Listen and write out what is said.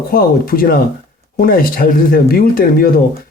코하고 부지나 홍나희 씨 잘 들으세요. 미울 때는 미워도.